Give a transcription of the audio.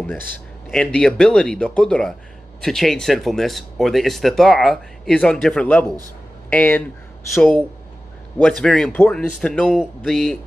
And the ability, the qudra, to change sinfulness, or the istita'a, is on different levels. And so what's very important is to know the